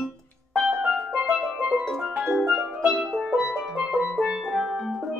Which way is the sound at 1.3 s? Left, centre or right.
Centre.